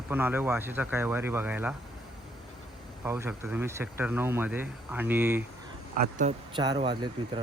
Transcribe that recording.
आपण आलो वाशीचा कैवारी बघायला. पाहू शकता तुम्ही सेक्टर 9मध्ये आणि आत्ता 4 वाजलेत मित्रांनो.